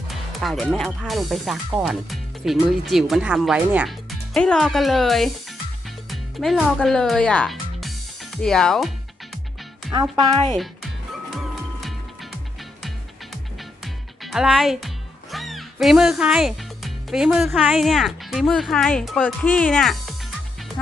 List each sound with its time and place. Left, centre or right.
0.1 s speech: centre
9.9 s speech: centre
10.6 s music: centre
14.2 s speech: centre